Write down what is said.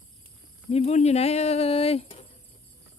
มีบุญอยู่ไหนเอ่ย